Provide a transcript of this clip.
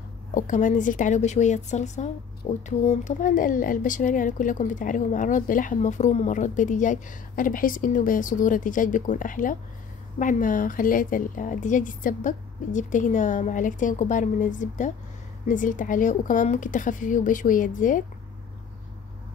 وكمان نزلت عليه بشوية صلصة وتوم. طبعا البشاميل يعني كلكم بتعرفوا، مرات بلحم مفروم ومرات بدجاج. أنا بحس انه بصدور الدجاج بيكون أحلى. بعد ما خليت الدجاج يتسبك، جبت هنا معلقتين كبار من الزبدة نزلت عليه، وكمان ممكن تخففيه بشوية زيت.